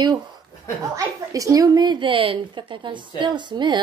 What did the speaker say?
It's new me then. I can still smell.